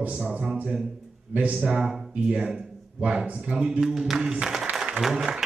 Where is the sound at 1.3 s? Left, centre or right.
Right.